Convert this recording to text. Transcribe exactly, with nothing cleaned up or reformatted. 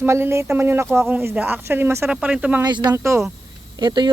Maliliit naman yung nakuha kong isda. Actually, masarap pa rin itong mga isdang to. Ito yung